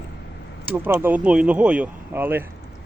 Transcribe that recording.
Ну, правда, одною ногою, але.